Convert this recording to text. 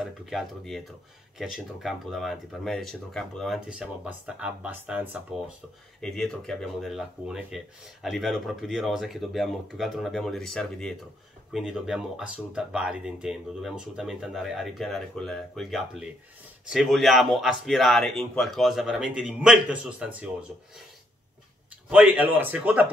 Più che altro dietro che a centrocampo davanti. Per me a centrocampo davanti siamo abbastanza a posto, e dietro che abbiamo delle lacune che a livello proprio di rosa che dobbiamo, più che altro non abbiamo le riserve dietro, quindi dobbiamo assolutamente, valide intendo, dobbiamo assolutamente andare a ripianare quel gap lì se vogliamo aspirare in qualcosa veramente di molto sostanzioso. Poi allora, seconda